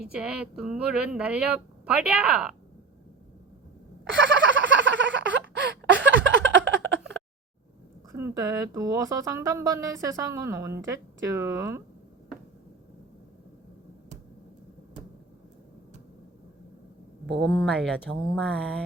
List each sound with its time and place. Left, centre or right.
0.1 s a woman's voice: centre
4.1 s a sound: right
8.4 s speech: centre
17.4 s a woman's voice: centre